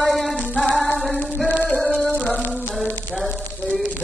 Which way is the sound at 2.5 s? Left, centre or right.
Centre.